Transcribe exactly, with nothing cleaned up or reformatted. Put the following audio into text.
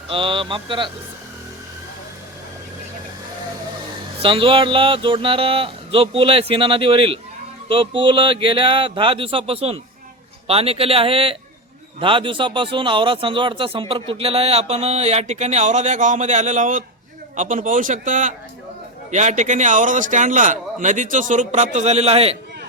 अ, माफ करा, संजवाडला जोडणारा जो पूल आहे सीना नदीवरील, तो पूल गेल्या दहा दिवसापासून पाणीखाली आहे. दहा दिवसापासून औराद संजवाडचा संपर्क तुटलेला आहे. आपण या ठिकाणी औराद या गावामध्ये आलेलो आहोत. आपण पाहू शकता, या ठिकाणी औराद स्टँडला नदीचं स्वरूप प्राप्त झालेलं आहे.